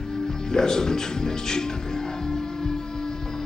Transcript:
Լիազորություններ չի տվել։